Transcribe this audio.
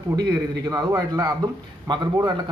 പൊടി കയറിയിരിക്കുന്നു. അതും മദർ ബോർഡുമായിട്ടുള്ള.